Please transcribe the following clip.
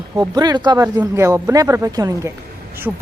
ಒಬ್ಬರು ಹಿಡ್ಕೊಬಾರ್ದು ಇವನಿಗೆ, ಒಬ್ಬನೇ ಬರ್ಬೇಕು ಇವನಿಗೆ. ಶುಭ.